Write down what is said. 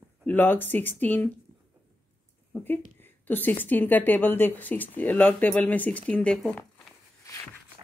Log 16, okay, तो 16 का table देखो, लॉग टेबल में 16 देखो।